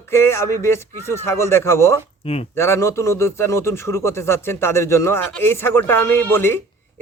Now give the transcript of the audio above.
আমি বেশ কিছু ছাগল দেখাবো, যারা নতুন উদ্যোক্তা, নতুন শুরু করতে চাচ্ছেন তাদের জন্য। আর এই ছাগলটা আমি বলি,